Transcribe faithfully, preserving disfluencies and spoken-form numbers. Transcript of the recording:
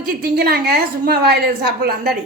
வச்சு திங்கலாங்க, சும்மா வாயில் சாப்பிட்லாம். அந்தாடி.